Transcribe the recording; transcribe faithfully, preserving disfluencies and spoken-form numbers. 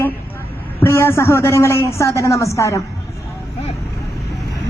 പ്രിയ സഹോദരങ്ങളെ, സാദര നമസ്കാരം.